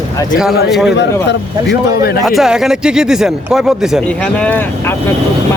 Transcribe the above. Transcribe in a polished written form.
খান সবাই। আচ্ছা, এখানে কি কি দিছেন, কয় পদ দিছেন? এখানে আপনার।